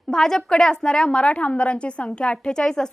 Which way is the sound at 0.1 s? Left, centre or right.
Centre.